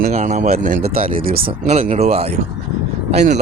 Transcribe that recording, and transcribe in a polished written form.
കാണാൻ വരുന്നതിന്റെ തലേ ദിവസം നിങ്ങൾ ഇങ്ങോട്ട് വായോ, അതിനുള്ള.